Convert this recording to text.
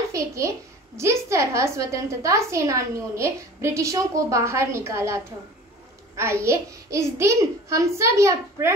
फेंकें, जिस तरह स्वतंत्रता सेनानियों ने ब्रिटिशों को बाहर निकाला था। आइए इस दिन हम सब यह प्रण।